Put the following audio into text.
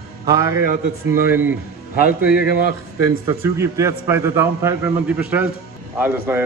Haare hat jetzt einen neuen Halter hier gemacht, den es dazu gibt jetzt bei der Downpipe, wenn man die bestellt. Alles neue.